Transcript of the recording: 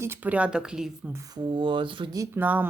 Порядок лімфу, зробіть нам.